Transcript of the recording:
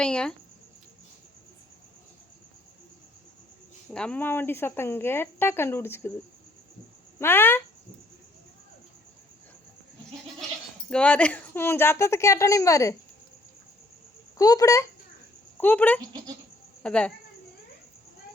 வைங்க. எங்கள் அம்மா வண்டி சத்தம் கேட்டால் கண்டுபிடிச்சிக்குது. மா, இங்கே பாரு, உன் சத்தத்தை கேட்டோன்னே பாரு. கூப்பிடு கூப்பிடு. அத.